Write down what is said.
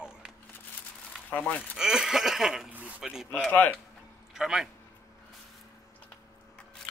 Try mine. Just try it. Try mine.